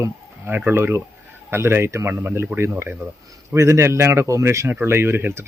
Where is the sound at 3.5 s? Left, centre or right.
Right.